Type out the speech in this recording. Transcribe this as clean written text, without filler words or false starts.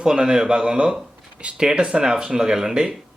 Phone అనే విభాగంలో status అనే ఆప్షన్లోకి వెళ్ళండి.